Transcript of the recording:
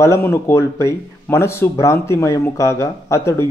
బలమును కోల్పోయి మనస్సు భ్రాంతిమయము కాగా అతడు.